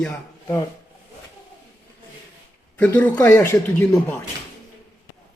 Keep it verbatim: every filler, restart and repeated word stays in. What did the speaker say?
Так. Федорука я ще тоді не бачив.